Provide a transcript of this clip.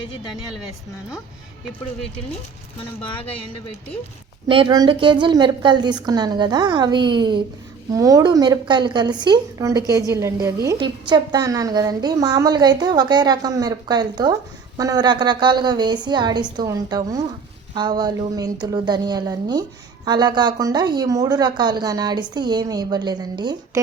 KG ధనియాలు వేస్తున్నాను. ఇప్పుడు వీటిని మనం బాగా ఎండబెట్టి, నేను 2 కేజీలు మిరపకాయలు తీసుకున్నాను కదా, అవి 3 మిరపకాయలు కలిసి 2 కేజీలు అండి. అవి టిప్ చెప్తా అన్నాను కదండి. మామూలుగా అయితే ఒకే రకం మిరపకాయలతో మనం రకరకాలుగా వేసి ఆడిస్తూ ఉంటాము, ఆవాలు, మెంతులు, ధనియాలు అన్నీ. అలా కాకుండా ఈ 3 రకాలుగా ఆడిస్తే ఏమి వేయబడలేదండి.